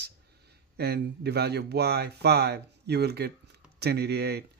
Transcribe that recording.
And the value of y, 5, you will get 1088.